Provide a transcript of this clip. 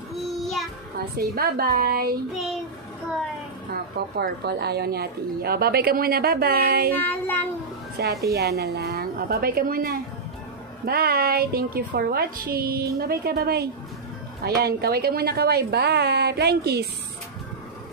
Iya. Oh, say bye-bye. Paper. Ah, purple. Ayaw ni Ate Iya. Oh, bye-bye ka muna. Bye-bye. Na lang. Si Ate Yana lang. Oh, bye-bye ka muna. Bye! Thank you for watching. Bye-bye ka, bye-bye. Ayan, kaway ka muna, kaway. Bye! Flying kiss.